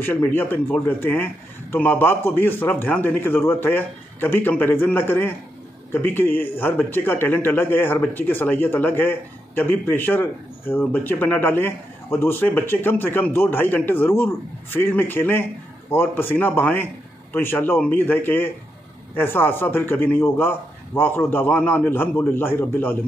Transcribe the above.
Social media पर involve रहते हैं, तो माँ बाप को भी इस तरफ ध्यान देने की ज़रूरत है। कभी कंपैरिजन ना करें, कभी कि हर बच्चे का टैलेंट अलग है, हर बच्चे की सलाहियत अलग है, कभी प्रेशर बच्चे पर ना डालें। और दूसरे बच्चे कम से कम 2-2.5 घंटे ज़रूर फील्ड में खेलें और पसीना बहाएँ, तो इंशाअल्लाह उम्मीद है कि ऐसा हादसा फिर कभी नहीं होगा। वाख़िर दावाना अनिल हम्दुलिल्लाहि रब्बिल आलमीन।